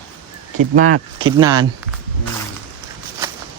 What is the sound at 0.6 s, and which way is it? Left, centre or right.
Speech, right.